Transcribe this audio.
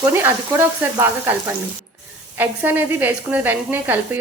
అది కూడా ఒకసారి బాగా కలపండి. ఎగ్స్ అనేది వేసుకున్న వెంటనే కలిపి.